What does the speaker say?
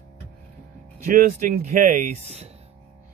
Just in case.